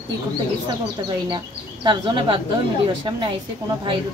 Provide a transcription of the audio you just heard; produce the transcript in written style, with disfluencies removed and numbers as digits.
কি করতে ইচ্ছা করতে পারি না, তার জন্য বাধ্য হয়ে মিডিয়ার সামনে আইসি। কোনো ভাই।